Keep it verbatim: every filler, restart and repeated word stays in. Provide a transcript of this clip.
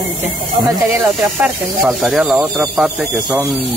Faltaría la otra parte, ¿no? Faltaría la otra parte que son